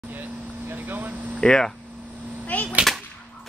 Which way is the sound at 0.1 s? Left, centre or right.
Right.